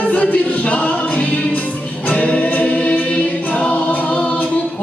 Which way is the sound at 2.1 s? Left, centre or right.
Left.